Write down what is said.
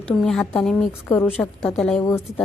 तुम्ही हाताने मिक्स करू शकता त्याला व्यवस्थित.